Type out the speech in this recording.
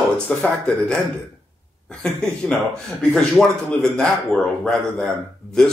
It's the fact that it ended. You know, because you wanted to live in that world rather than this.